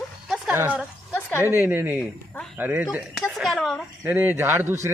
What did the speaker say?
कसं काय आला वावरात? कसं काय आला? नाही नाही नाही नाही. हा? अरे तू कसं काय आला वावरात? नाही नाही, झाड दुसरे.